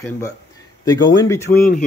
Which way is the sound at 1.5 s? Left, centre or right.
Left.